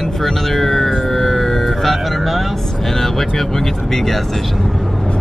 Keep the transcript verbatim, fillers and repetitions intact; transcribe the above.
For another five hundred miles, and uh, wake me up when we get to the B gas station.